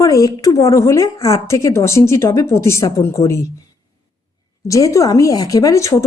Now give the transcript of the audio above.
একটু বড় হলে 8 থেকে 10 ইঞ্চি টবে প্রতিস্থাপন করি। যেহেতু আমি একেবারে ছোট।